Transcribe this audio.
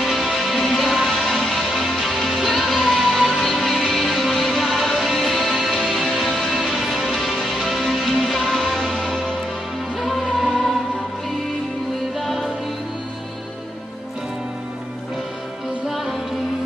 And I will never be without you. And I will never be without you. Without you.